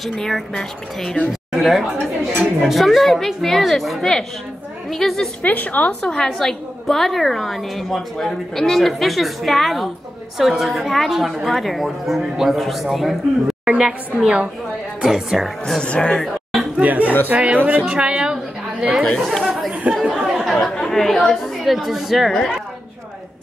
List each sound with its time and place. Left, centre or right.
0.0 s speech: centre
1.5 s a woman's voice: centre
5.4 s a woman's voice: left
6.2 s a woman's voice: centre
15.8 s speech: centre
16.7 s a woman's voice: right
19.2 s speech: centre
19.7 s speech: centre
20.0 s speech: centre
20.6 s a woman's voice: centre